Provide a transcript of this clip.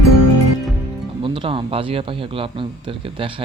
বন্ধুরা, বাজিগার পাখিগুলো আপনাদেরকে দেখাই।